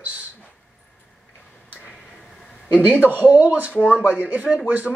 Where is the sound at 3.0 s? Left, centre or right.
Right.